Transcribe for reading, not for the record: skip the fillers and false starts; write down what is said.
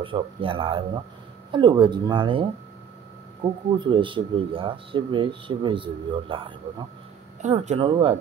လျှောက်ပြန်လာတယ်ပေါ့နော်။အဲ့လိုပဲဒီမှာလဲကိုကိုဆိုတဲ့ shift rate က shift rate shift rate ဆိုပြီးတော့လာတယ်ပေါ့နော်။အဲ့တော့ကျွန်တော်တို့က